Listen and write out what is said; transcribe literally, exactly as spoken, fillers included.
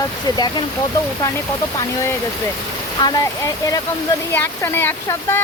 যাচ্ছে। দেখেন কত উঠানে কত পানি হয়ে গেছে। আর এ- এরকম যদি একটানে এক সপ্তাহে।